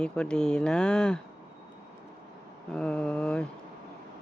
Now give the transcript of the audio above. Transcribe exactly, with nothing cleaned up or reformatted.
ก็ดีนะ เอ้ย